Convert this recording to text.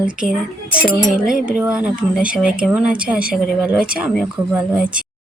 কালকে। So hello everyone, আপনারা সবাই কেমন আছে? আশা করি ভালো আছে। আমিও খুব ভালো আছি।